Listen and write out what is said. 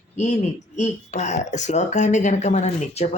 ఈ శ్లోకాన్ని గనక మనం నిత్య.